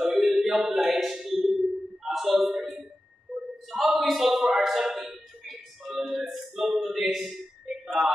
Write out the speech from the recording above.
We will be obliged to solve for it. So how do we solve for R sub t? Okay, so let's look to this.